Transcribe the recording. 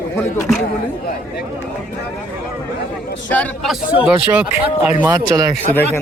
দর্শক, আর মাছ চলে আসছে দেখেন।